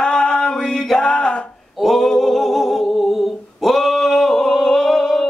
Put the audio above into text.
We got. Oh, oh.